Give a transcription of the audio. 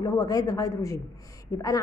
اللي هو غاز الهيدروجين. يبقى أنا.